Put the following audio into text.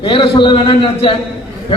பேரை சொல்ல வேணாம்னு நினைச்சேன்.